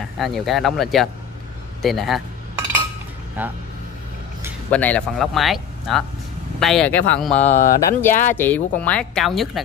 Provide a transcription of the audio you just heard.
Nhiều cái nó đóng lên trên tin này ha. Đó. Bên này là phần lốc máy. Đó. Đây là cái phần mà đánh giá trị của con máy cao nhất nè.